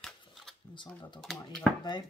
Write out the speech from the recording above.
Ik zal dat toch maar even erbij.